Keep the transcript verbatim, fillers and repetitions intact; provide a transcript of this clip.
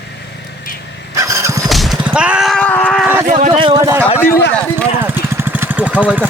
આ, જો, જો, અડી લે. ખબર તો.